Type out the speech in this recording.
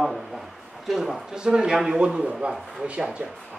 怎么办？就是什么？就是这边的洋流温度怎么办？会下降啊。